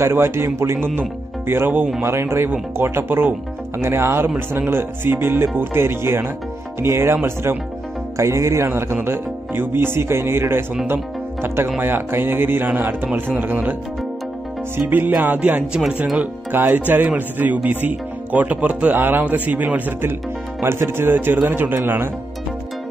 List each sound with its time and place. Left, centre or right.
0.0 s speech: right
2.0 s speech: right
8.2 s speech: right
8.6 s speech: right
8.9 s speech: right
14.9 s speech: right
18.9 s speech: right
19.3 s speech: right
20.6 s speech: right